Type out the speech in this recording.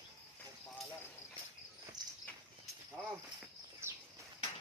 ตกปลาแล้ว เอา